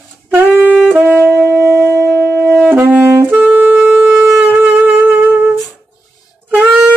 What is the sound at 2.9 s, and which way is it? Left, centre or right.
Saxophone, right.